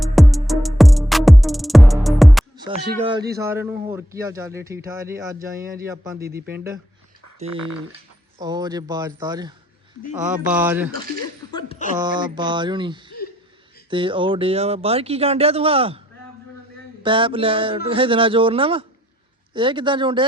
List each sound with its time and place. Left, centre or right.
0.0 s music: centre
2.9 s speech: centre
5.5 s speech: right
5.8 s speech: centre
8.4 s speech: centre
11.5 s a sound: centre
11.9 s speech: centre
17.0 s speech: centre